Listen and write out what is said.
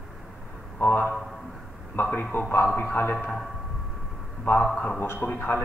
और बकरी को बाघ भी खा लेता है, बाघ खरगोश को भी खा लेता।